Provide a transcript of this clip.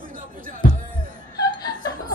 나쁘지 않아.